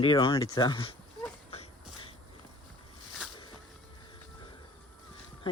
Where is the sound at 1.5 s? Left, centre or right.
Left.